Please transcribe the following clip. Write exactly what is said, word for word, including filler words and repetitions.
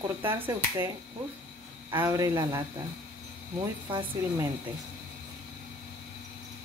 Cortarse usted, uf, abre la lata muy fácilmente.